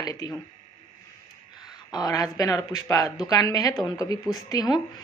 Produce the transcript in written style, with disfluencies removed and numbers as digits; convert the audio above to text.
लेती हूँ। और हस्बैंड और पुष्पा दुकान में है तो उनको भी पूछती हूँ।